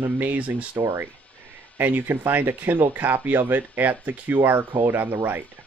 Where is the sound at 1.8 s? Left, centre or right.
Right.